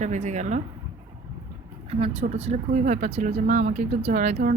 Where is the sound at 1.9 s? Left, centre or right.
Right.